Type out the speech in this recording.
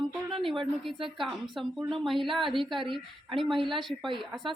संपूर्ण निवडणुकीचं काम संपूर्ण महिला अधिकारी आणि महिला शिपाई असा.